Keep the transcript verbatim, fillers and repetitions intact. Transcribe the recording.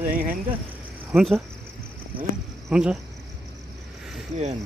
यहीँ खाने त? हुन्छ। हँ? हुन्छ। के?